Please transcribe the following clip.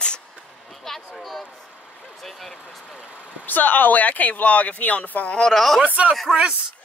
Say hi to Chris Miller. So, oh wait, I can't vlog if he on the phone. Hold on. What's up, Chris?